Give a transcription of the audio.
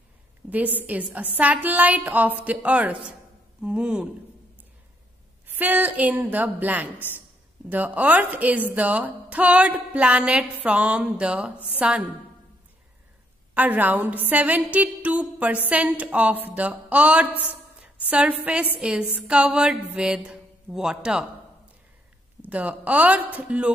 This is a satellite of the Earth, Moon. Fill in the blanks. The Earth is the third planet from the Sun. Around 72% of the Earth's surface is covered with water. The Earth